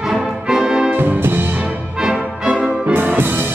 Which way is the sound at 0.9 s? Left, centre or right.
Right.